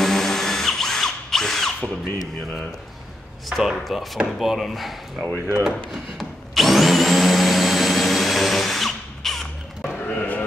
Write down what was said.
Just for the meme, you know. Started that from the bottom. Now we're here.